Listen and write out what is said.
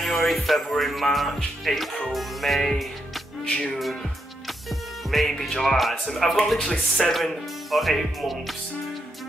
January, February, March, April, May, June, maybe July. So I've got literally 7 or 8 months.